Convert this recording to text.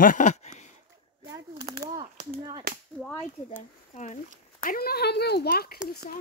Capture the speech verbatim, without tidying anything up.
You have to walk, not ride to the sun. I don't know how I'm gonna walk to the sun.